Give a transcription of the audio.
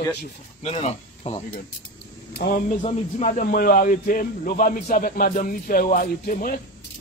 No. Come on. You're good. Mezanmi, di madanm mwen yo arete m. Lovamix avèk madanm ni fè yo arete mwen.